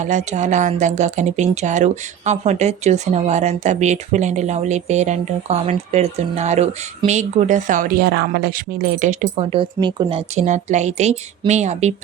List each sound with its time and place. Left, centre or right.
0.0 s speech: right